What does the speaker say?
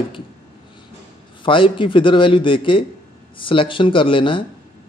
5 की feather value दे के selection कर लेना है।